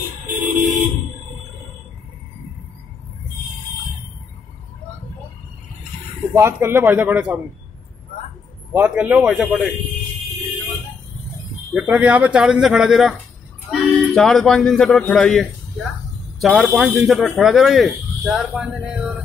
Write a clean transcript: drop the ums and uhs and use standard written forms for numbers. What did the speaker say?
तो बात कर ले भाई साहब खड़े सामने, बात कर ले वो भाई साहब खड़े। ये ट्रक यहाँ पे 4 दिन से खड़ा तेरा, 4-5 दिन से ट्रक खड़ा ही है, 4-5 दिन से ट्रक खड़ा तेरा ये। 4-5 दिन।